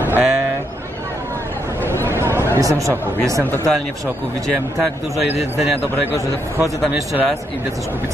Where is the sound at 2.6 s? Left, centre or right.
Right.